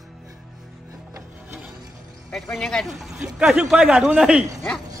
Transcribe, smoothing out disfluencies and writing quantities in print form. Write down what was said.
કશું કોઈ ગાઢું નહીં.